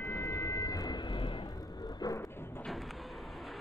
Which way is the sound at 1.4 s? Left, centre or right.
Left.